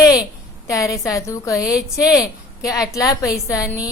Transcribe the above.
ત્યારે સાધુ કહે છે કે આટલા પૈસાની.